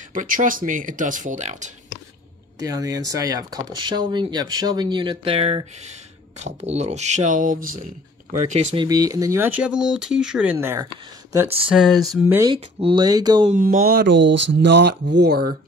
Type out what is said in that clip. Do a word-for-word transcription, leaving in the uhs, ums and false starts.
But trust me, it does fold out. Down the inside, you have a couple shelving, you have a shelving unit there, a couple little shelves, and where the case may be. And then you actually have a little t-shirt in there that says, "Make Lego models, not war."